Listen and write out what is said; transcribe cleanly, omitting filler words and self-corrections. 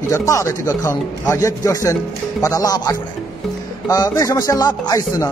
比较大的这个坑啊，也比较深，把它拉拔出来。为什么先拉拔一次呢？